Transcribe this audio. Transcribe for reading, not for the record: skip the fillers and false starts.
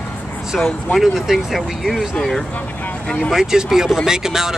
So one of the things that we use there, and you might just be able to make them out.